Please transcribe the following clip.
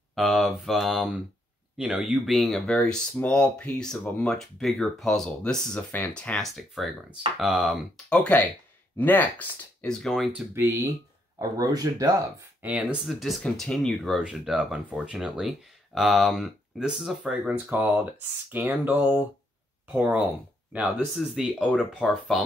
of, you know, you being a very small piece of a much bigger puzzle. This is a fantastic fragrance. Okay, next is going to be a Roja Dove. And this is a discontinued Roja Dove, unfortunately. This is a fragrance called Scandal Pour Homme. Now, this is the Eau de Parfum.